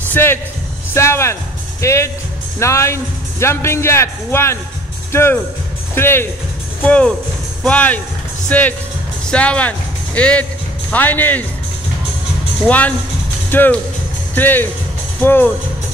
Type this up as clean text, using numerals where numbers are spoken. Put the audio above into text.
6, 7, 8, 9. Jumping jack. 1, 2, 3, 4, 5, 6, 7, 8. High knees. 1, 2, 3, 4.